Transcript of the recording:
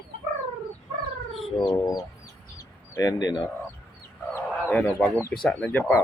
So, ayan din, oh. Ayan, oh, bagong pisa, nandiyan pa.